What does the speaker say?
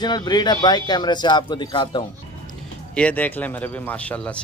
Original breed है, bike कैमरे से आपको दिखाता हूँ। ये देख लें मेरे भी माशाल्लाह से।